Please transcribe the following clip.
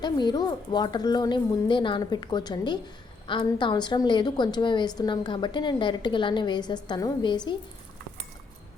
మీరు వాటర్లోనే ముందే నానపెట్టుకోవచ్చండి, అంత అవసరం లేదు, కొంచెమే వేస్తున్నాం కాబట్టి నేను డైరెక్ట్గా ఇలానే వేసేస్తాను. వేసి.